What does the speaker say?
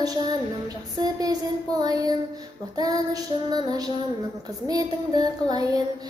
Жаным, жақсы перзент болайын, Отан үшін, ана жаным, қызметіңді қылайын.